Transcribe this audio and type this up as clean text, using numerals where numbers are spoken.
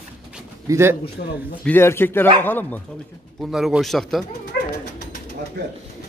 Bir de Kuşlar aldılar. Bir de erkeklere bakalım mı? Tabii ki. Bunları koysak da. Alper.